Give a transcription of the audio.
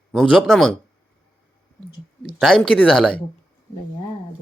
मग झोप ना मग. टाईम किती झालाय? बया.